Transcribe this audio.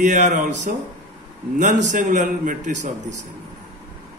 Are also non-singular matrix of the same order.